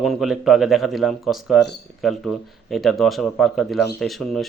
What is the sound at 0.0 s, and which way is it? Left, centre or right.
Speech, centre.